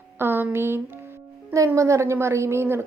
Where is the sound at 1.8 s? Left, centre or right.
Right.